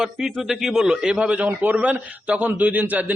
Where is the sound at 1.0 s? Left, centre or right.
Right.